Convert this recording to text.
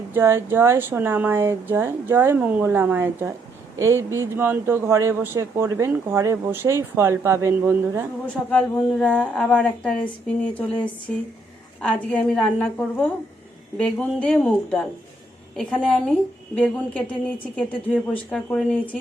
জয় জয় সোনা মায়ের জয়, জয় মঙ্গলা মায়ের জয়। এই বীজ মন্ত্র ঘরে বসে করবেন, ঘরে বসেই ফল পাবেন বন্ধুরা। শুভ সকাল বন্ধুরা, আবার একটা রেসিপি নিয়ে চলে এসেছি। আজকে আমি রান্না করব বেগুন দিয়ে মুগ ডাল। এখানে আমি বেগুন কেটে নিয়েছি, কেটে ধুয়ে পরিষ্কার করে নিয়েছি।